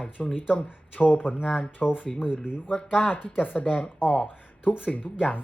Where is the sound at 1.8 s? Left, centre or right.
Left.